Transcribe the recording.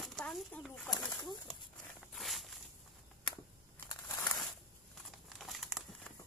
Ang pangit ng lupa nito.